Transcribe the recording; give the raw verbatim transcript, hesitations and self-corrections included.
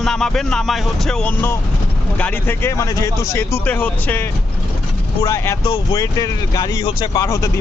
নামাবেন, নামায় হচ্ছে অন্য গাড়ি থেকে, মানে যেহেতু সেতুতে হচ্ছে পুরা এত ওয়েটের গাড়ি হচ্ছে পার হতে দিবে।